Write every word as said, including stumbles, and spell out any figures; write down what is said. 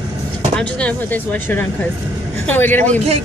I'm just gonna put this white shirt on because we're gonna be.